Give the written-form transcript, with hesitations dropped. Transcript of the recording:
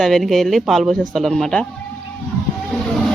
వెనక వెళ్ళి పాలు పోసేస్తాడు అనమాట.